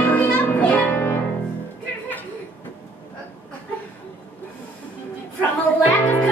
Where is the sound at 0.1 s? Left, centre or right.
Left.